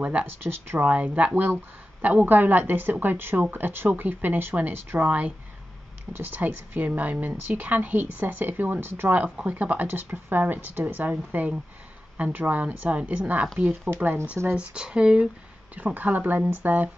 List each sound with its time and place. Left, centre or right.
0.0 s speech: right
0.4 s speech: right
0.8 s a woman's voice: right
9.4 s a woman's voice: right
14.5 s speech: right
15.7 s a woman's voice: right